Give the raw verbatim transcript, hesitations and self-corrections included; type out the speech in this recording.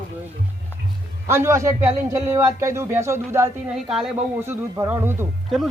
જોઈ લઉં. અને જો શેઠ, પહેલી ને છેલ્લી વાત કહી દઉં, ભેંસો દૂધ આલતી નહીં. કાલે બહુ ઓછું દૂધ ભરવાનું હતું. કેટલું?